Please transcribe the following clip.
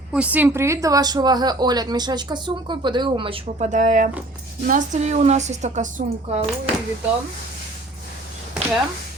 Усім привіт! До вашої уваги огляд мішечка з сумкою, подивимось, що попадає. На столі у нас ось така сумка Louis Vuitton. Таке.